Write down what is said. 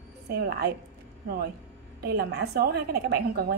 Save lại. Rồi, đây là mã số ha, cái này các bạn không cần quan.